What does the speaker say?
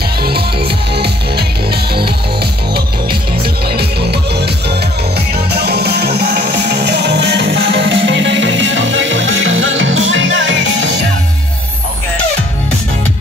(no speech)